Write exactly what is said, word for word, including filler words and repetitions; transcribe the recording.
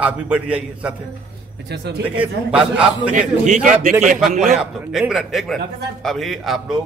आप भी बैठ जाइए साथ। अच्छा सर, देखिए बात आप देखिए, ठीक है, देखिए हम लोग आप लोग एक मिनट एक मिनट अभी आप लोग।